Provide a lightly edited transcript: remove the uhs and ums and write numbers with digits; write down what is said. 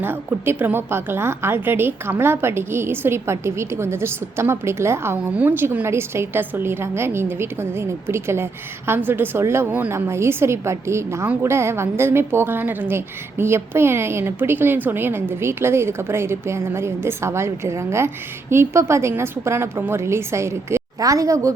குட்டி ப்ரொமோ பார்க்கலாம். ஆல்ரெடி கமலா பாட்டிக்கு ஈஸ்வரி பாட்டி வீட்டுக்கு வந்தது சுத்தமாக பிடிக்கல. அவங்க மூஞ்சிக்கு முன்னாடி ஸ்ட்ரைட்டாக சொல்லிடுறாங்க, நீ இந்த வீட்டுக்கு வந்தது எனக்கு பிடிக்கல அப்படின்னு சொல்லிட்டு சொல்லவும், நம்ம ஈஸ்வரி பாட்டி நான் கூட வந்ததுமே போகலான்னு இருந்தேன், நீ எப்போ என்னை பிடிக்கலன்னு சொன்னீங்க, நான் இந்த வீட்டில் தான் இதுக்கப்புறம் இருப்பேன் அந்த மாதிரி வந்து சவால் விட்டுடுறாங்க. இப்போ பார்த்தீங்கன்னா சூப்பரான ப்ரொமோ ரிலீஸ் ஆகிருக்கு. ராதிகா கோபி.